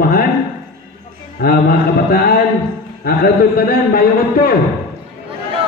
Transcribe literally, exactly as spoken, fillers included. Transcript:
Ah, mga kabataan, ang katong tanan, mayong to.